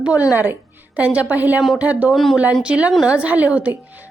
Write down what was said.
बोलणारे. त्यांच्या पहिल्या मोठ्या दोन मुलांची लग्न झाले होते.